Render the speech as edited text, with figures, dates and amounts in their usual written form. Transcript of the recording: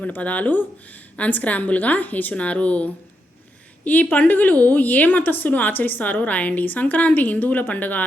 పదాలు అన్స్క్రాంబుల్గా ఇచ్చున్నారు. ఈ పండుగలు ఏ మతస్థులు ఆచరిస్తారో రాయండి. సంక్రాంతి హిందువుల పండుగ.